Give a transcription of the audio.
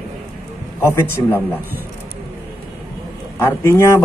COVID-19. Artinya.